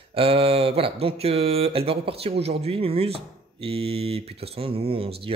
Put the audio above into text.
Voilà, donc elle va repartir aujourd'hui, Mumuse. Et puis de toute façon, nous, on se dit